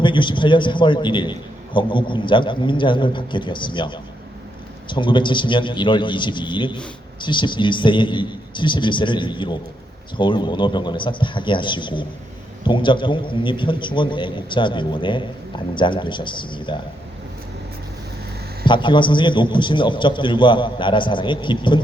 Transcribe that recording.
1968년 3월 1일 건국훈장 국민장을 받게 되었으며 1970년 1월 22일 71세를 일기로 서울 원호병원에서 타계하시고 동작동 국립현충원 애국자묘원에 안장되셨습니다. 박희광 선생의 높으신 업적들과 나라 사랑의 깊은